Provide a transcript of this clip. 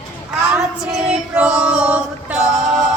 আছে প্রত্যয়।